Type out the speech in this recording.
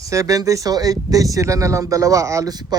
7 days o 8 days sila na lang dalawa. Alos pa.